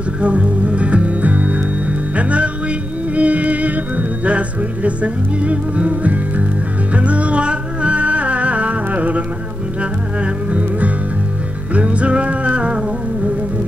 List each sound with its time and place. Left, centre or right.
0.2 s music: right